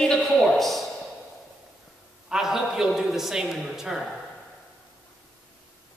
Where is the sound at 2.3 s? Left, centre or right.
Centre.